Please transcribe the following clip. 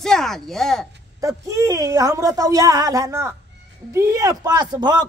से हाल ये तऽ की हमरो तऽ उएह हाल है ना। BA पास भऽ।